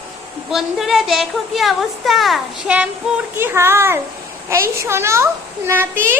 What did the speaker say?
বন্ধুরা দেখো কি অবস্থা, শ্যাম্পুর কি হাল। এই শোনো নাতি।